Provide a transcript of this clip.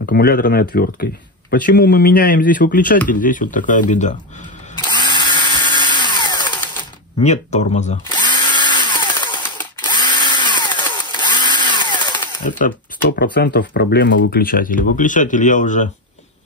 Аккумуляторной отверткой. Почему мы меняем здесь выключатель? Здесь вот такая беда. Нет тормоза. Это 100% проблема выключателя. Выключатель я уже